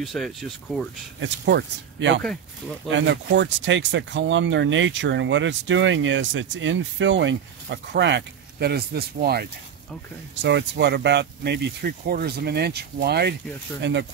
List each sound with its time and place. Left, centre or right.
0.0 s speech: centre
1.2 s speech: right